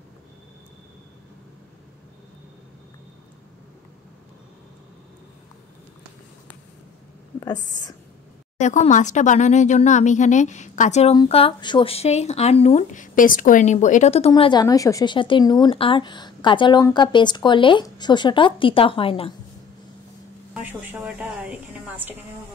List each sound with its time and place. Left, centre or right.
7.3 s speech: centre
8.5 s speech: left
20.6 s a woman's voice: centre